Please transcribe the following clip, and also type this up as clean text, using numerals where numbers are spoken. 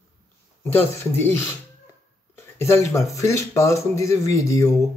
Das finde ich. Ich sage ich mal, viel Spaß in diesem Video.